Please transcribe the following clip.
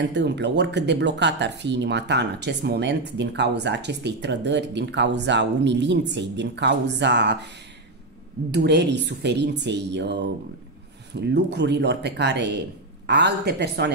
Întâmplă, oricât de blocat ar fi inima ta în acest moment, din cauza acestei trădări, din cauza umilinței, din cauza durerii, suferinței, lucrurilor pe care alte persoane